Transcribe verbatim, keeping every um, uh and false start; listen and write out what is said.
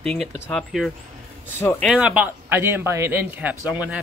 thing at the top here. So, and I bought, I didn't buy an end cap, so I'm gonna have